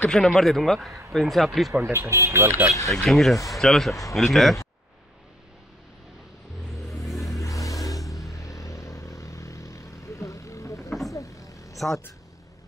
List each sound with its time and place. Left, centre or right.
0.1 s speech: centre
1.7 s speech: right
2.9 s speech: centre
6.9 s vehicle: centre
7.4 s vehicle: left
10.9 s vehicle: centre
11.1 s vehicle: left
11.7 s a sound: centre